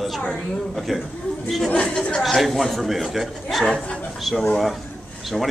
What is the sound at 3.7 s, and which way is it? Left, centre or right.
Speech, left.